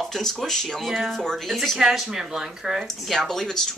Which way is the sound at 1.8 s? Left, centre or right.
Centre.